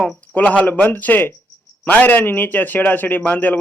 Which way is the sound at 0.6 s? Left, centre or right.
Left.